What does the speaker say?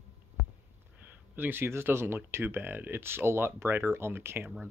As you can see, this doesn't look too bad. It's a lot brighter on the camera.